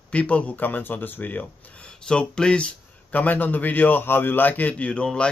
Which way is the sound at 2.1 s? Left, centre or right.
Centre.